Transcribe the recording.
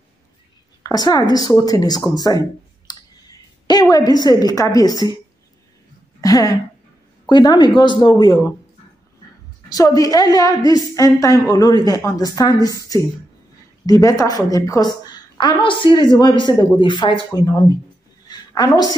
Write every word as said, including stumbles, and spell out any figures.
As far as this whole thing is concerned, in wey be say be Kabiyesi, Queen Naomi goes nowhere. So the earlier this end time Olori they understand this thing, the better for them, because I no see reason why we say they go dey fight Queen Naomi. I no see.